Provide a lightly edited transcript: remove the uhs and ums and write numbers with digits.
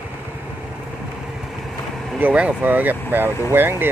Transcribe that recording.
Vô quán cà phê gặp bà chủ quán đi.